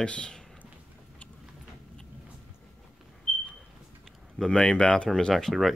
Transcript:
The main bathroom is actually right